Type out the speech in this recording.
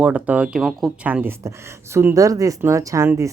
आवडतं किंवा खूप छान दिसतं. सुंदर दिसणं, छान.